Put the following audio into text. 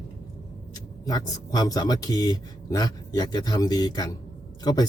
รักความสามัคคีนะ อยากจะทำดีกัน ก็ไป